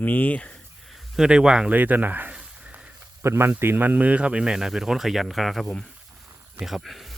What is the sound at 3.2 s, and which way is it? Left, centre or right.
Speech, right.